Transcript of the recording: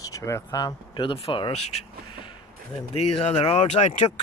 Welcome to the forest. And these are the roads I took.